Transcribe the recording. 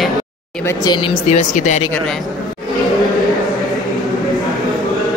ये बच्चे निम्स दिवस की तैयारी कर रहे हैं।